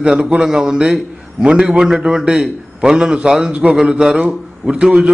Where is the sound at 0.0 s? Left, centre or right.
Centre.